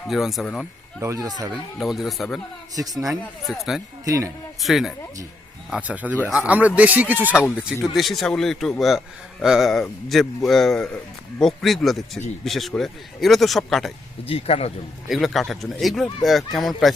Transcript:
0171 007 007 69 69 39। 39। জি। আচ্ছা সাজিব ভাই, আমরা দেশি কিছু ছাগল দেখছি, একটু দেশি ছাগলের একটু যে বকরিগুলো দেখছি, বিশেষ করে এগুলো তো সব কাটাই। জি, কাটার জন্য। এগুলো কাটার জন্য। এগুলো কেমন প্রাইস?